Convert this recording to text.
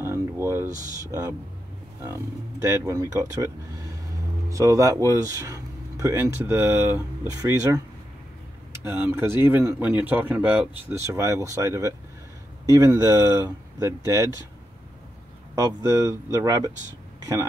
And was dead when we got to it. So that was put into the freezer, because even when you're talking about the survival side of it, even the dead of the rabbits can